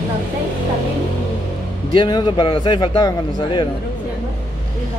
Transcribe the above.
Las 6 salimos. 10 minutos para las 6 faltaban cuando salieron. Sí, pues. Y